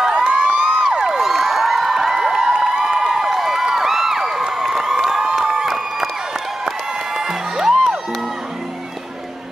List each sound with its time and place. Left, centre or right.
0.1 s crowd: right
1.2 s a sound: centre
5.3 s crowd: centre
7.2 s music: centre